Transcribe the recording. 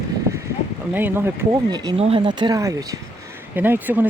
В неї ноги повні і ноги натирають. Я навіть цього не